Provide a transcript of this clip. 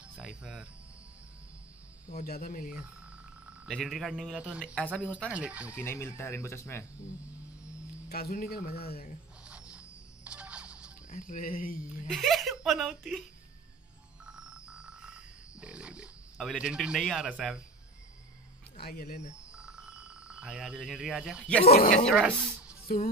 Cipher. बहुत ज्यादा मिल गया। लेजेंडरी कार्ड नहीं मिला तो ऐसा भी होता है ना कि नहीं मिलता है रेनबो चेस्ट में। काजू निकल मजा आ जाएगा। अरे यार। पनौती। देख देख देख, अभी लेजेंडरी नहीं आ रहा साहब। आ गया लेना। आ गया, लेजेंडरी आ जा। Yes yes yes yes.